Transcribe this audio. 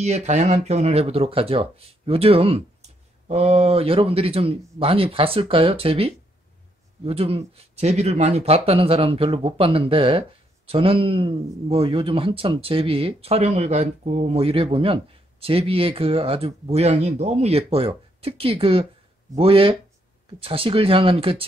제비의 다양한 표현을 해보도록 하죠. 요즘 여러분들이 좀 많이 봤을까요? 제비? 요즘 제비를 많이 봤다는 사람은 별로 못 봤는데, 저는 뭐 요즘 한참 제비 촬영을 갖고 뭐 이래 보면 제비의 그 아주 모양이 너무 예뻐요. 특히 그 뭐에 자식을 향한 그